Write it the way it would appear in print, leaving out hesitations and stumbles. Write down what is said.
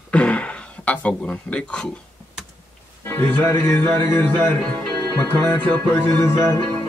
I fuck with them. They cool. Exotic, exotic, exotic. My clientele purchase exotic.